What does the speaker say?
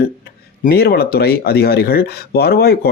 நீர்வளத்துறை அதிகாரிகள், வருவாய்.